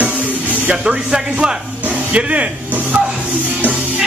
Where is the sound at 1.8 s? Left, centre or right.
Right.